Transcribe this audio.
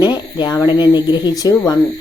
രാവണനെ നിഗ്രഹിച്ചു.